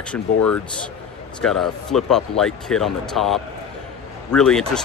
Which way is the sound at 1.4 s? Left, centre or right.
Centre.